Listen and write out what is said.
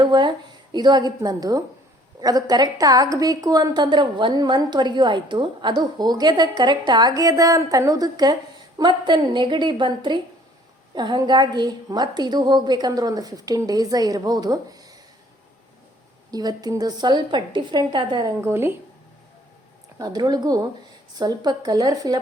ಇದು ಆಗಿತ್ತು ನಂದು. ಅದು ಕರೆಕ್ಟ್ ಆಗಬೇಕು ಅಂತಂದ್ರೆ ಒನ್ ಮಂತ್ವರೆಗೂ ಆಯಿತು. ಅದು ಹೋಗ್ಯದ, ಕರೆಕ್ಟ್ ಆಗ್ಯದ ಅಂತ ಅನ್ನೋದಕ್ಕೆ ಮತ್ತೆ ನೆಗಡಿ ಬಂತ್ರಿ. ಹಾಗಾಗಿ ಮತ್ತೆ ಇದು ಹೋಗ್ಬೇಕಂದ್ರೆ ಒಂದು 15 ಡೇಸ ಇರ್ಬೋದು. ಇವತ್ತಿಂದು ಸ್ವಲ್ಪ ಡಿಫ್ರೆಂಟ್ ಆದ ರಂಗೋಲಿ, ಅದರೊಳಗೂ ಸ್ವಲ್ಪ ಕಲರ್ ಫಿಲಪ್.